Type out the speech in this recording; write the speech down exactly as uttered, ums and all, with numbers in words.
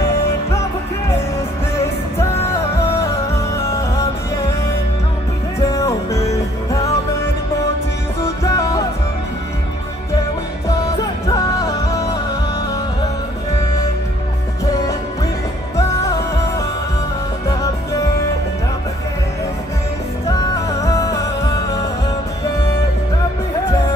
Is this time, yeah? Tell me how many more tears will drop till you hear me? Can we just try again? Can we find love again? Is this time, yeah?